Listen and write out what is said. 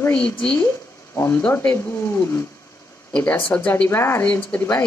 Is on the table. ଏଇଟା ସଜାଡ଼ିବା, arrange କରିବା।